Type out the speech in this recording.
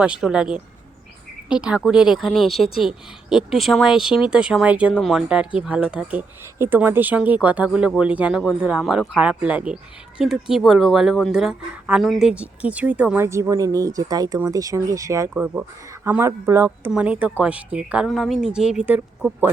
কষ্ট লাগে। এই ঠাকুরের এখানে এসেছি, একটু সময়, সীমিত সময়ের জন্য মনটা আর কি ভালো থাকে। এই তোমাদের সঙ্গে এই কথাগুলো বলি জানো বন্ধুরা, আমারও খারাপ লাগে, কিন্তু কি বলবো বলো বন্ধুরা, আনন্দের কিছুই তো আমার জীবনে নেই যে তাই তোমাদের সঙ্গে শেয়ার করব। আমার ব্লগ তো মানেই তো কষ্টের, কারণ আমি নিজের ভিতর খুব কষ্ট।